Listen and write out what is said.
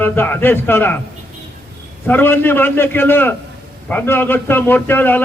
आदेश काढा. सर्वांनी मान्य केलं. 15 ऑगस्टचा मोर्चा झाला.